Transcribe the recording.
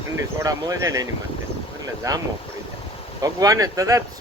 ઠંડી સોડા મળી જાય ને એની માટે, એટલે જામો પડી જાય. ભગવાને કદાચ.